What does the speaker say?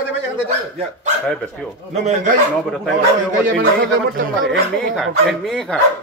Está divertido. No me vengáis. No, pero está divertido. Es mi hija, es mi hija, es mi hija.